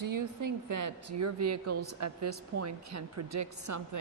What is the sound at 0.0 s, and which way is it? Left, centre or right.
A woman's voice, right.